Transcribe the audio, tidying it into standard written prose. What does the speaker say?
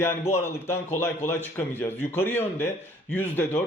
Yani bu aralıktan kolay kolay çıkamayacağız. Yukarı yönde %4.